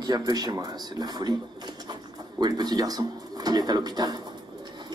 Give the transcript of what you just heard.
Qui appelait chez moi, c'est de la folie. Où est le petit garçon? Il est à l'hôpital.